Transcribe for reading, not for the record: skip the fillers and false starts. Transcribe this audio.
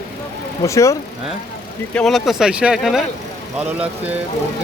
মশিউর, হ্যাঁ, কি কেমন লাগতেছে আইসা এখানে? ভালো লাগছে। বহুত।